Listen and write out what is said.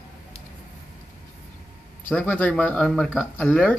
Se dan cuenta, ahí marca alert.